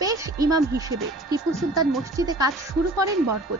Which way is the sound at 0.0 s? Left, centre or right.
Centre.